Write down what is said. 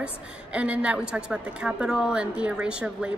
And in that we talked about the capital and the erasure of labor.